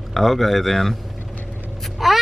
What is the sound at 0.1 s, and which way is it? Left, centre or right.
Speech, centre.